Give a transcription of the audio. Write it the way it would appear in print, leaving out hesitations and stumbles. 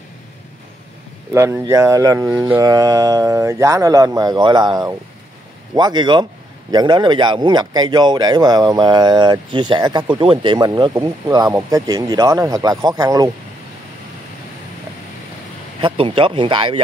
Lên giá nó lên mà gọi là quá ghê gớm, dẫn đến bây giờ muốn nhập cây vô để mà chia sẻ các cô chú anh chị mình nó cũng là một cái chuyện gì đó nó thật là khó khăn luôn. Hắc tùng chớp hiện tại bây giờ.